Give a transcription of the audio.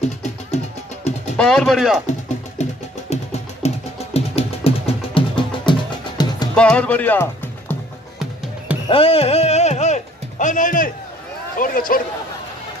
बहुत बढ़िया, बहुत बढ़िया। ए, नहीं नहीं, छोड़ दो, छोड़ दो।